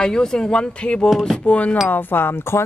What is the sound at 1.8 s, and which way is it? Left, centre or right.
Speech, left.